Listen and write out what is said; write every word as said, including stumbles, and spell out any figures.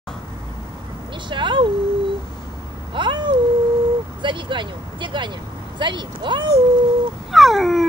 Миша, ау! Ау! Зови Ганю. Где Ганя? Зови. Ау!